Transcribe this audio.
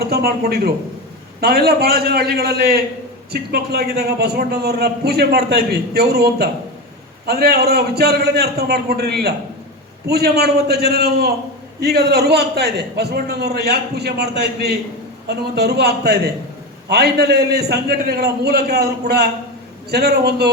ಅರ್ಥ ಮಾಡ್ಕೊಂಡಿದ್ರು. ನಾವೆಲ್ಲ ಭಾಳ ಜನ ಹಳ್ಳಿಗಳಲ್ಲಿ ಚಿಕ್ಕ ಮಕ್ಕಳಾಗಿದ್ದಾಗ ಬಸವಣ್ಣನವ್ರನ್ನ ಪೂಜೆ ಮಾಡ್ತಾ ಇದ್ವಿ ದೇವರು ಅಂತ. ಆದರೆ ಅವರ ವಿಚಾರಗಳನ್ನೇ ಅರ್ಥ ಮಾಡ್ಕೊಂಡಿರಲಿಲ್ಲ. ಪೂಜೆ ಮಾಡುವಂಥ ಜನ ನಾವು ಈಗ ಅದರ ಅರಿವು ಆಗ್ತಾ ಇದೆ. ಬಸವಣ್ಣನವ್ರನ್ನ ಯಾಕೆ ಪೂಜೆ ಮಾಡ್ತಾ ಇದ್ವಿ ಅನ್ನುವಂಥ ಅರಿವು ಆಗ್ತಾ ಇದೆ. ಆ ಹಿನ್ನೆಲೆಯಲ್ಲಿ ಸಂಘಟನೆಗಳ ಮೂಲಕ ಆದರೂ ಕೂಡ ಜನರ ಒಂದು.